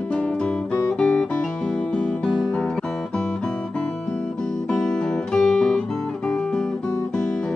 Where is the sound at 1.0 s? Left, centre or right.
Centre.